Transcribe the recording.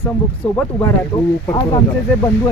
सोबत उभा राहतो. आज आमचे जे बंधू.